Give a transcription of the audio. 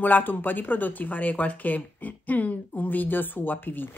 Accumulato un po' di prodotti, fare qualche un video su Apivita.